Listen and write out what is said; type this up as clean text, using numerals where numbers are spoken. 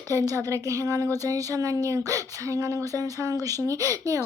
된 자들에게 행하는 것은 선한 일, 행하는 것은 선한 것이니.